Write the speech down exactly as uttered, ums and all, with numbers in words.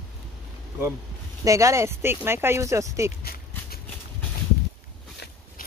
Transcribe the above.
Come. They got a stick. Micah, use your stick.